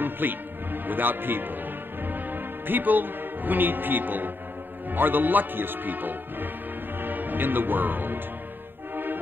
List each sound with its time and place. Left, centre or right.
0.0 s music: right
0.8 s a man's voice: right
7.0 s music: right